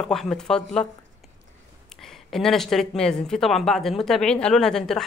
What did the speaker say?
وأحمد فضلك ان أنا اشتريت مازن. في طبعا بعض المتابعين قالوا لها ده انت رايحة.